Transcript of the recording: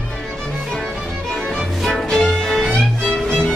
(no speech)